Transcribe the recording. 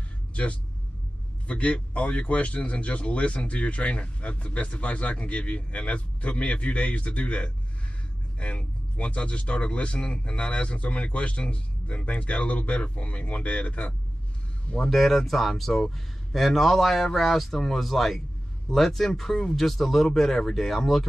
Just forget all your questions and just listen to your trainer. That's the best advice I can give you. And that took me a few days to do that. And once I just started listening and not asking so many questions, then things got a little better for me, one day at a time. One day at a time. So, and all I ever asked him was like, let's improve just a little bit every day. I'm looking